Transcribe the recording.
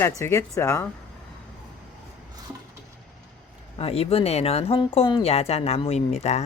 주겠죠. 이번에는 홍콩 야자나무입니다.